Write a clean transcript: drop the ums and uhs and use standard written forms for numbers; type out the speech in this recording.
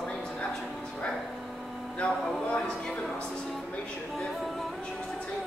Names and attributes, right? Now Allah has given us this information, therefore we can choose to take